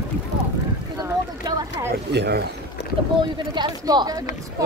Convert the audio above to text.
So the more that go ahead, the more you're going to get a spot.